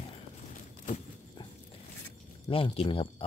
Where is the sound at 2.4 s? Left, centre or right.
Left.